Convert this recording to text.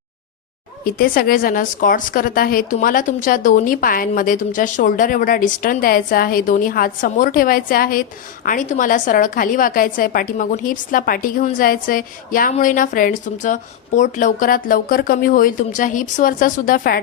इथे सगळेजण स्क्वॉट्स करत आहेत. तुम्हाला तुमच्या दोन्ही पायांमध्ये तुमच्या शोल्डर एवढा डिस्टन्स द्यायचा आहे. दोन्ही हात समोर ठेवायचे आहेत आणि तुम्हाला सरळ खाली वाकायचं आहे. पाठीमागून हिप्सला पाठी घेऊन जायचं आहे. यामुळे ना फ्रेंड्स, तुमचं पोट लवकरात लवकर कमी होईल. तुमच्या हिप्सवरचा सुद्धा फॅट.